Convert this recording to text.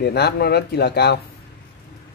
Điện áp nó rất chi là cao.